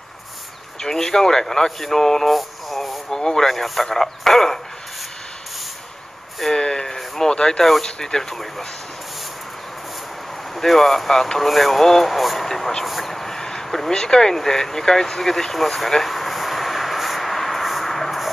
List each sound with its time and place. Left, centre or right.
0.7 s speech: centre
2.3 s radio: centre
3.1 s speech: centre
6.4 s a sound: centre
7.8 s speech: centre
10.5 s speech: centre
12.4 s a sound: centre